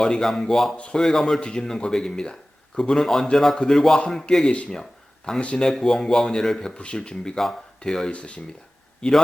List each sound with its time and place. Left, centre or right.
0.0 s a man's voice: centre
4.7 s a sound: centre
5.4 s speech: left
5.6 s a man's voice: centre
6.7 s a man's voice: left
9.0 s a man's voice: centre